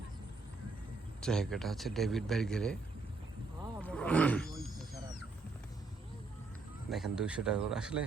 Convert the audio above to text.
যাই হোক, এটা হচ্ছে ডেভিড ভাইয়ের ঘেরে। দেখেন 200 টাকা করে। আসলে।